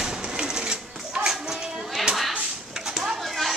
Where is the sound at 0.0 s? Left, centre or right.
Centre.